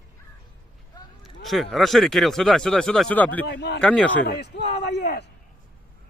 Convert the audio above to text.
Шире, расшири, Кирилл, сюда, сюда, сюда, сюда. Давай, Марк, ко мне шире. Плаваешь, плаваешь!